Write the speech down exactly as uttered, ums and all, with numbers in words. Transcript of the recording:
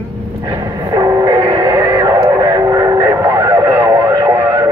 Hey,